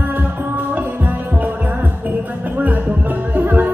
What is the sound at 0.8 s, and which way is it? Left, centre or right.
Music, right.